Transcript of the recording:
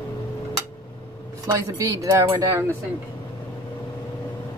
Slice a bead that went down the sink.